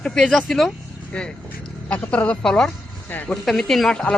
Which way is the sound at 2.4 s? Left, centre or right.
Centre.